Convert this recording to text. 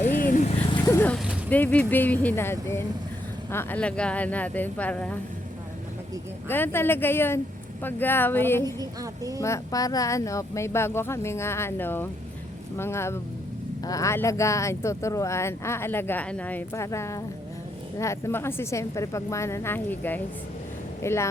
Ano, baby baby natin. Aalagaan natin para Para na magiging atin. ganun talaga yon. Pag Para magiging atin. Para ano, may bago kami nga ano, mga aalagaan, tuturuan, aalagaan namin para lahat naman kasi siyempre pag mananahi guys, kailangan.